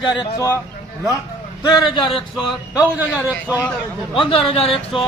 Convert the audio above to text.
100, 13,100, 14,100, 15,100.